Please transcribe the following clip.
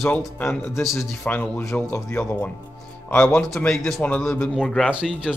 Result, and this is the final result of the other one. I wanted to make this one a little bit more grassy just